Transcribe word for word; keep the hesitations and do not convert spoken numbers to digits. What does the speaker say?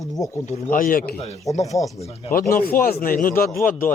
Двохконтурний. А який? Однофазний. Однофазний, ну да, два.